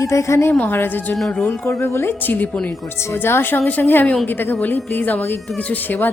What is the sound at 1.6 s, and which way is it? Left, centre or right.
Speech, left.